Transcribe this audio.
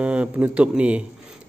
Penutup ni.